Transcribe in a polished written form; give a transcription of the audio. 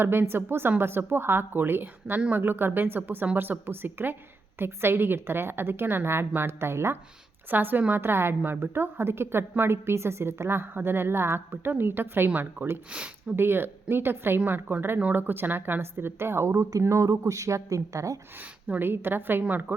ಕರ್ಬೇವಿನ ಸೊಪ್ಪು, ಸಾಂಬಾರು ಸೊಪ್ಪು ಹಾಕ್ಕೊಳ್ಳಿ. ನನ್ನ ಮಗಳು ಕರ್ಬೇವಿನ ಸೊಪ್ಪು, ಸಾಂಬಾರು ಸೊಪ್ಪು ಸಿಕ್ಕರೆ ತೆಗ್ದು ಸೈಡಿಗೆ ಇಡ್ತಾರೆ, ಅದಕ್ಕೆ ನಾನು ಆ್ಯಡ್ ಮಾಡ್ತಾಯಿಲ್ಲ. ಸಾಸಿವೆ ಮಾತ್ರ ಆ್ಯಡ್ ಮಾಡಿಬಿಟ್ಟು ಅದಕ್ಕೆ ಕಟ್ ಮಾಡಿದ ಪೀಸಸ್ ಇರುತ್ತಲ್ಲ, ಅದನ್ನೆಲ್ಲ ಹಾಕ್ಬಿಟ್ಟು ನೀಟಾಗಿ ಫ್ರೈ ಮಾಡ್ಕೊಳ್ಳಿ. ನೀಟಾಗಿ ಫ್ರೈ ಮಾಡಿಕೊಂಡ್ರೆ ನೋಡೋಕ್ಕೂ ಚೆನ್ನಾಗಿ ಕಾಣಿಸ್ತಿರುತ್ತೆ, ಅವರು ತಿನ್ನೋರು ಖುಷಿಯಾಗಿ ತಿಂತಾರೆ. ನೋಡಿ, ಈ ಥರ ಫ್ರೈ ಮಾಡ್ಕೊಂಡು.